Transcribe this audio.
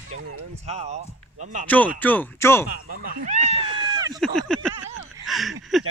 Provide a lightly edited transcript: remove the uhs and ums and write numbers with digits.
Tsuj tsuj tsuj.